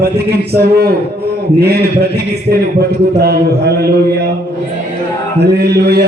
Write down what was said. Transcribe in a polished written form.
బతికించవు, నేను బతికిస్తే నువ్వు బతుకుతావు. హల్లెలూయా, హల్లెలూయా.